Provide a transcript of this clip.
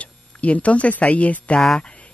Y entonces ahí está.